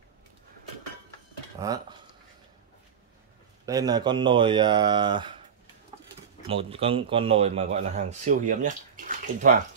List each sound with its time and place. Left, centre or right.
1.6 s speech: centre
3.6 s speech: centre
6.4 s speech: right